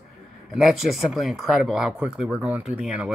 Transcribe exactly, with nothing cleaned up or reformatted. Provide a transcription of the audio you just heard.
And that's just simply incredible how quickly we're going through the analytics.